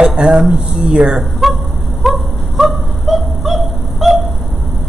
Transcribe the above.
Am here.